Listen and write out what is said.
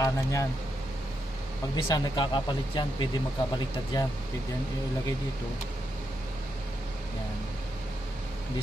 Kanan yan. Pag minsan nagkakapalit yan, pwede magkabaligtad yan. Pwede yan ilagay dito. Yan. Hindi.